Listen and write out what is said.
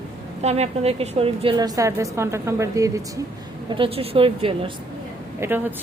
তো আমি আপনাদেরকে শরীফ jewellers address, contact number দিয়ে দিচ্ছি। এটা হচ্ছে শরীফ জুয়েলার্স, এটা হচ্ছে।